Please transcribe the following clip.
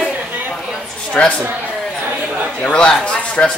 Stressing. Yeah, relax. Stressing.